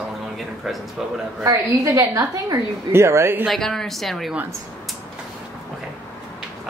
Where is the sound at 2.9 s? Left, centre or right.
Right.